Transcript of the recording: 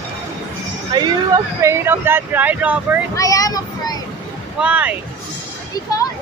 Are you afraid of that ride, Robert? I am afraid. Why? Because